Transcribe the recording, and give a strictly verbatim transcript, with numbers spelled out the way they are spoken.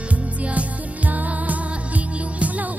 Lung chiang tun la ding lung lau.